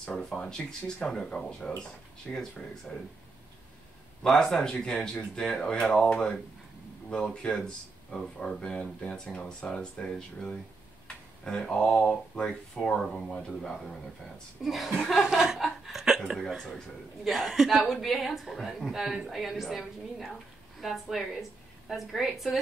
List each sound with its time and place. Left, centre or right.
0.0 s speech: centre
4.2 s speech: centre
12.0 s speech: left
12.4 s speech: centre
14.6 s a woman's voice: centre
15.2 s chuckle: centre
16.2 s a woman's voice: centre